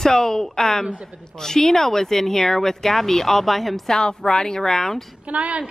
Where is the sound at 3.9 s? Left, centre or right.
Centre.